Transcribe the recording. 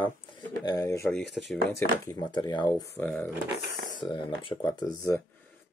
Jeżeli chcecie więcej takich materiałów, na przykład z